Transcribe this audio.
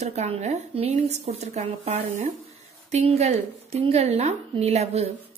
கொடுத்துருக்காங்க, மீனிங்ஸ் கொடுத்துருக்காங்க பாருங்க. திங்கள், திங்கள்னா நிலவு.